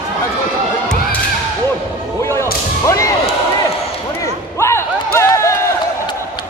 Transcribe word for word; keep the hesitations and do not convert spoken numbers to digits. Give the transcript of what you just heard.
오, 오요요. 머리! 머리! 머리! 와! 와!